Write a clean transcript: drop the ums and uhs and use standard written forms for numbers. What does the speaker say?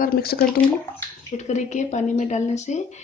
Mix कर दूंगी। फिटकरी के पानी में डालने से।